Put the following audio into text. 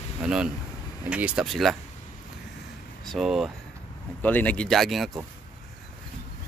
Ganun. Nag-i-stop sila. So, actually nag-jogging ako.